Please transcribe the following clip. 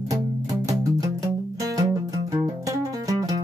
(no speech)